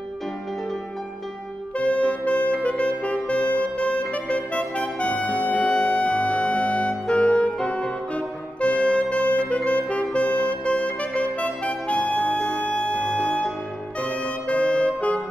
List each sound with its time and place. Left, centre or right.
1.8 s music: centre
14.0 s saxophone: centre